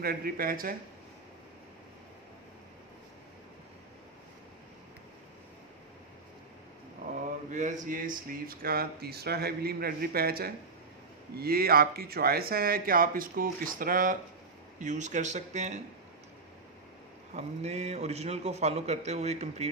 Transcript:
Embroidery patch है। और viewers, ये स्लीव्स का तीसरा heavily embroidery patch है। ये आपकी चॉइस है कि आप इसको किस तरह यूज़ कर सकते हैं। हमने ओरिजिनल को फॉलो करते हुए कंप्लीट।